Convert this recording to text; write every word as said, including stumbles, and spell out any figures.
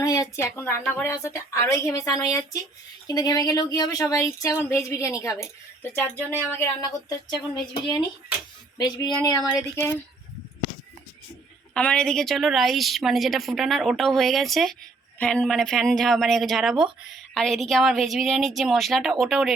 হয়ে যাচ্ছি। এখন রান্নাঘরে আসাতে আরোই ঘেমে স্নান হয়ে যাচ্ছি, কিন্তু ঘেমে গেলেও কী হবে, সবাই ইচ্ছা এখন ভেজ বিরিয়ানি খাবে, তো তার জন্যই আমাকে রান্না করতে হচ্ছে এখন ভেজ বিরিয়ানি। ভেজ বিরিয়ানি আমার এদিকে আমার এদিকে চলো রাইস মানে যেটা ফুটানোর ওটাও হয়ে গেছে, ফ্যান মানে ফ্যান ঝা মানে ঝাড়াবো। আর এদিকে আমার ভেজ বিরিয়ানির যে মশলাটা ওটাও রেডি।